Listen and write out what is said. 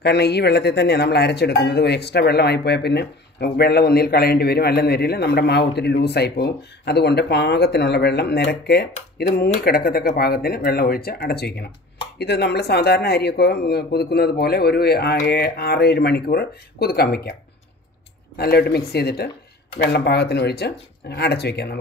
കാരണം ഈ വെള്ളത്തിൽ തന്നെയാണ് നമ്മൾ അരച്ചെടുക്കുന്നത്. എക്സ്ട്രാ വെള്ളമായി പോയാൽ പിന്നെ വെള്ളം ഒന്നിൽ കളയേണ്ടി വരും, അല്ലെന്ന് വരില്ല നമ്മുടെ മാവ് ഒത്തിരി ലൂസായി പോകും. അതുകൊണ്ട് പാകത്തിനുള്ള വെള്ളം നിരക്കെ ഇത് മുങ്ങിക്കിടക്കത്തക്ക പാകത്തിന് വെള്ളം ഒഴിച്ച് അടച്ചു വയ്ക്കണം. ഇത് നമ്മൾ സാധാരണ അരിയൊക്കെ കുതിക്കുന്നത് പോലെ ഒരു 6-7 മണിക്കൂർ കുതിക്കാൻ വയ്ക്കാം. നല്ലതായിട്ട് മിക്സ് ചെയ്തിട്ട് വെള്ളം പാകത്തിന് ഒഴിച്ച് അടച്ചു വയ്ക്കാം.